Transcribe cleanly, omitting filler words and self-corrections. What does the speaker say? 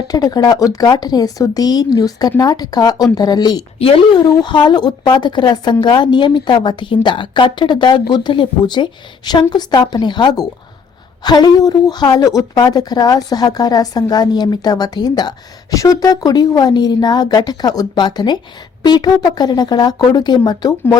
ಕಟ್ಟಡಗಳ ಉದ್ಘಾಟನೆ ಸುದ್ದಿ ನ್ಯೂಸ್ ಕರ್ನಾಟಕ ಒಂದರಲ್ಲಿ. ಯಲಿಯೂರು ಹಾಲು ಉತ್ಪಾದಕರ ಸಂಘ ನಿಯಮಿತ ವತಿಯಿಂದ ಕಟ್ಟಡದ ಗುದ್ದಲಿ ಪೂಜೆ, ಶಂಕುಸ್ಥಾಪನೆ ಹಾಗೂ ಹಳಿಯೂರು ಹಾಲು ಉತ್ಪಾದಕರ ಸಹಕಾರ ಸಂಘ ನಿಯಮಿತ ವತಿಯಿಂದ ಶುದ್ಧ ಕುಡಿಯುವ ನೀರಿನ ಘಟಕ ಉದ್ಘಾಟನೆ, ಪೀಠೋಪಕರಣಗಳ ಕೊಡುಗೆ ಮತ್ತು.